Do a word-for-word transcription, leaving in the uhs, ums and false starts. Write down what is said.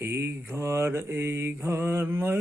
এই ঘর এই ঘর নয়।